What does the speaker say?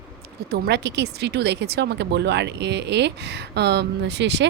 তো তোমরা কে কে স্ত্রী 2 দেখেছো আমাকে বলো। আর শেষে।